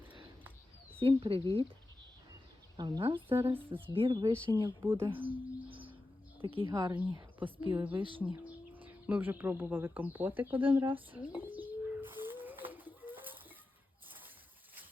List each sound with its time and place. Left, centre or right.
0.9 s a woman's voice: right
2.7 s a woman's voice: centre
5.6 s bird: right
6.4 s a woman's voice: right
7.7 s speech: centre
11.3 s bird: centre
12.7 s a sound: centre